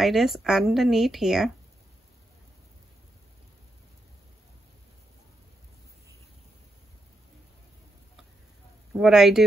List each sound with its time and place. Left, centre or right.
0.0 s speech: centre
8.9 s speech: centre